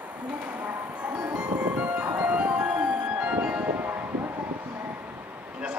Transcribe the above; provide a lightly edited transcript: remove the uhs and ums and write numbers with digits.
皆様、まもなく淡路方面行きの電車が到着します。皆様。